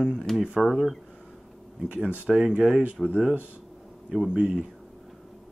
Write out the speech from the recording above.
Any further and stay engaged with this, it would be